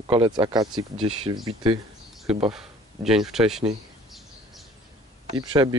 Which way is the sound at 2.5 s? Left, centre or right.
Centre.